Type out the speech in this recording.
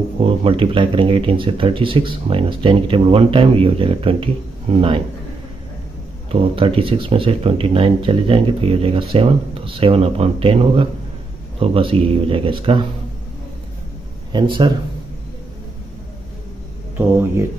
को मल्टीप्लाई करेंगे 18 से 36 माइनस 10 की टेबल 1 टाइम, ये हो जाएगा 29। तो 36 में से 29 चले जाएंगे तो ये हो जाएगा 7, तो 7/10 होगा। तो बस यही हो जाएगा इसका आंसर। तो ये।